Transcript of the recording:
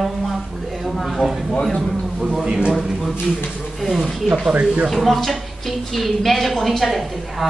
Voltimetro. Que mede a corrente elétrica.